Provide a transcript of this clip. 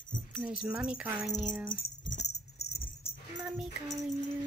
There's mommy calling you. Mommy calling you.